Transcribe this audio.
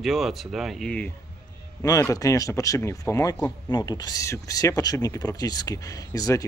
Делается, да, и... Ну, этот, конечно, подшипник в помойку. Ну, тут все подшипники практически из этих.